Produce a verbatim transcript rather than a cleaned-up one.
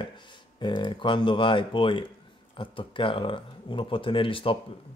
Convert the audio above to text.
eh, quando vai poi a toccare, allora, uno può tenere gli stop.